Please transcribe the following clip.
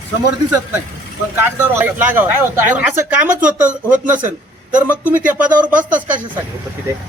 समोर दिसत नाही, पण कागदावर लाईट लागावं. काय होतं? जर असं कामच होत नसेल तर मग तुम्ही त्या पदावर बसताच कशासाठी? उपस्थित आहे.